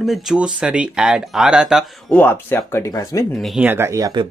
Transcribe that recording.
में जो सारी ऐड आ रहा था वो आपसे आपका डिवाइस में नहीं आएगा। यहाँ पे।